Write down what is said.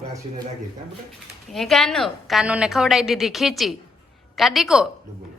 રાખીને રાખી કાં બેટા? હે કાનુ, કાનુને ખવડાવી દીધી ખીચી. કા દીકો? ડબલ.